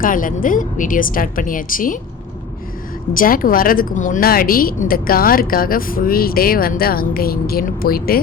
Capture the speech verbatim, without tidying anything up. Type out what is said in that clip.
காலேருந்து video start பண்ணியாச்சு. Jack வர்றதுக்கு முன்னாடி இந்த காருக்காக ஃபுல் டே வந்து அங்கே இங்கேன்னு போயிட்டு.